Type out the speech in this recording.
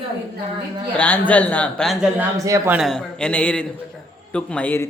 પ્રાંજલ નામ, પ્રાંજલ નામ છે, પણ એને એ રીત ટૂંકમાં એ રીતે.